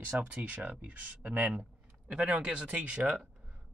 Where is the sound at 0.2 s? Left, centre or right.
Right.